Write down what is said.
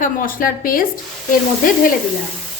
মশলার পেস্ট এর মধ্যে ঢেলে দিলাম।